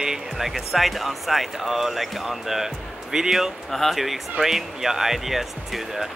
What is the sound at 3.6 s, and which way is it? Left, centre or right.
Speech, centre.